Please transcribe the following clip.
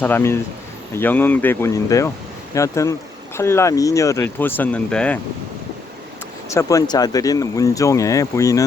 사람이 영응대군인데요. 여하튼 팔남 이녀를 뒀었는데 첫 번째 아들인 문종의 부인은